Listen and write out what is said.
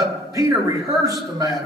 Peter rehearsed the matter.